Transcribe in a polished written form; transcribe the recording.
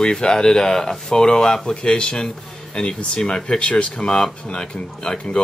We've added a photo application, and you can see my pictures come up, and I can go.